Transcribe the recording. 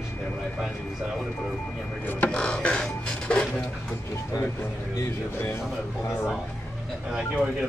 There when I finally decided I want to put a ham radio in. Yeah, put this back on the geezer I'm gonna pull this off. And I came over here.